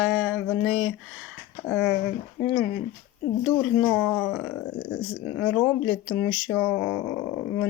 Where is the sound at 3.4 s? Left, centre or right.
Centre.